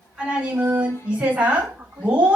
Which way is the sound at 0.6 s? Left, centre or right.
Centre.